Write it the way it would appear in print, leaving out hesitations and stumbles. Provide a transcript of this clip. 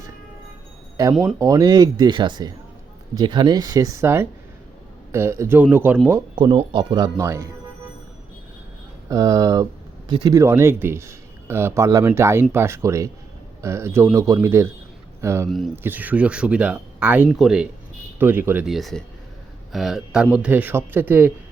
এমন অনেক দেশ আছে যেখানে স্বেচ্ছায় যৌনকর্ম কোনো অপরাধ নয়। পৃথিবীর অনেক দেশ পার্লামেন্টে আইন পাশ করে যৌনকর্মীদের কিছু সুযোগ সুবিধা আইন করে তৈরি করে দিয়েছে। তার মধ্যে সবচাইতে